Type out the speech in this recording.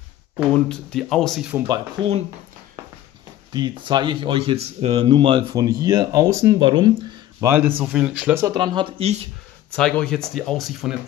Und die Aussicht vom Balkon, die zeige ich euch jetzt nur mal von hier außen. Warum? Weil das so viele Schlösser dran hat. Ich zeige euch jetzt die Aussicht von den